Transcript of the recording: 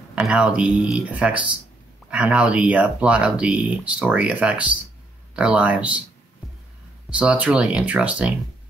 And how the plot of the story affects their lives. So that's really interesting.